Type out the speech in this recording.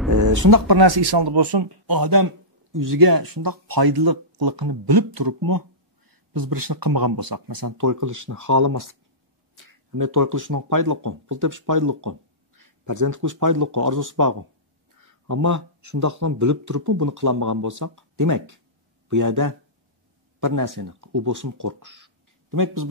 شۇنداق بىر نەرسە ئېسىڭدە بولسۇن، ئادەم ئۆزىگە شۇنداق پايدىلىقلىقىنى بىلىپ تۇرۇپمۇ، بىز بىر ئىشنى قىلمىغان بولساق، مەسىلەن، توي قىلىشنى خالىماسلىق. ئەمدى توي قىلىشنىڭ پايدىلىققۇ، پۇل تېپىش پايدىلىققۇ، پەرزەنتلىك قىلىش پايدىلىققۇ، ئارزۇسى بارغۇ. ئەمما شۇنداقلىقىنى بىلىپ تۇرۇپمۇ بۇنى قىلالمىغان بولساق، دېمەك، بۇ يەردە بىر نەرسە ئېنىق، ئۇ بولسىمۇ قورقۇش. دېمەك، بىز